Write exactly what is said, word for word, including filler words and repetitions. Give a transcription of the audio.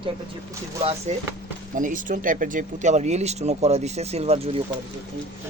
টাইপের যে পুঁতিগুলো আছে, মানে স্টোন টাইপের যে পুঁতি, আবার রিয়েল স্টোনও করা দিছে, সিলভার জরিও করা দিছে।